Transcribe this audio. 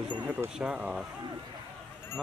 Zoo nyob rau sab.